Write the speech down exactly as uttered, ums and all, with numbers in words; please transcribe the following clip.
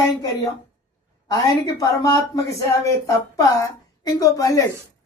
కైంకర్యం. ఆయనకి పరమాత్మకి సేవే తప్ప ఇంకో పని లేదు.